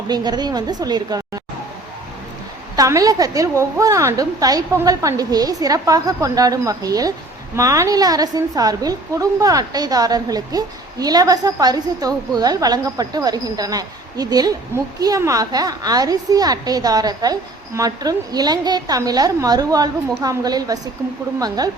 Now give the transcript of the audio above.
அப்படிங்கிறதையும் வந்து சொல்லியிருக்காங்க. தமிழகத்தில் ஒவ்வொரு ஆண்டும் தைப்பொங்கல் பண்டிகையை சிறப்பாக கொண்டாடும் வகையில் மாநில அரசின் சார்பில் குடும்ப அட்டைதாரர்களுக்கு இலவச பரிசு தொகுப்புகள் வழங்கப்பட்டு வருகின்றன. இதில் முக்கியமாக அரிசி அட்டைதாரர்கள் மற்றும் இலங்கை தமிழர் மறுவாழ்வு முகாம்களில் வசிக்கும் குடும்பங்கள்.